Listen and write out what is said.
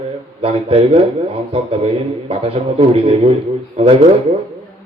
জানিত ফারিবা, তহন শ্রদ্ধা বেগিন বাতাসর মতো উড়ি যাইবো, ন যাইবো?